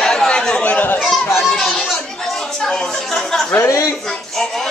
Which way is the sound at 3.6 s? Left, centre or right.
Left.